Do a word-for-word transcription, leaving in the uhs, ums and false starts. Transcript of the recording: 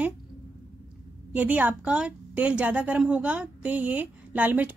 यदि आपका तेल ज़्यादा गर्म होगा तो ये लाल मिर्च।